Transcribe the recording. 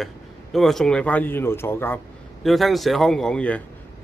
因為送你返醫院度坐監。你要聽社康講嘢。